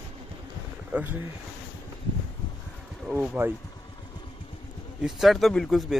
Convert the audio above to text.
अरे ओ भाई, इस साइड तो बिल्कुल स्पेस।